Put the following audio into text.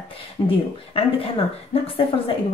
نديرو عندك هنا ناقص 0 زائد.